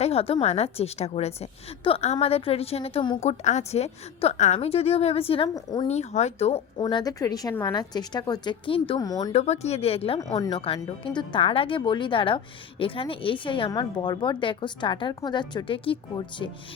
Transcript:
হয়তো মানার চেষ্টা করেছে। তো আমাদের ট্রেডিশনে তো মুকুট আছে, তো আমি যদিও ভেবেছিলাম উনি হয়তো ওনাদের ট্রেডিশন মানার চেষ্টা করছে, কিন্তু মণ্ডপে গিয়ে দেখলাম অন্য কাণ্ড। কিন্তু তার আগে বলি দাঁড়াও, এখানে এসেই আমার বরবর দেখো স্টার্টার খোঁজার চোটে কি করছে।